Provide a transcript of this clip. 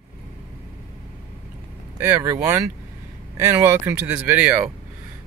Hey everyone, and welcome to this video.